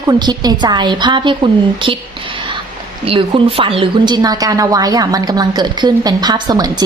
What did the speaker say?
คุณคิดในใจ ภาพที่คุณคิด หรือคุณฝันหรือคุณจินตนาการเอาไว้อะมันกำลังเกิดขึ้นเป็นภาพเสมือนจริง